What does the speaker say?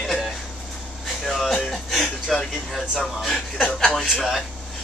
You know, they try to get in your head somehow, get the points back.